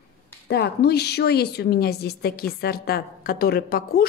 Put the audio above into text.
Так, ну еще есть у меня здесь такие сорта, которые покушали.